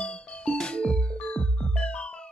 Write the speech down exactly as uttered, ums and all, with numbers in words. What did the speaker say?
(no speech)